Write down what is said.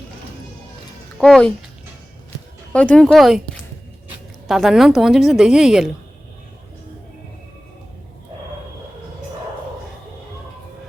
কই কই তুমি কই? দাদার নাম তোমার জন্য তো দেরি হয়ে গেল।